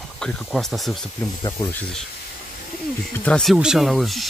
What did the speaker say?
Cred că cu asta se plimbă pe acolo și zici. Pe traseul și ăla, bă.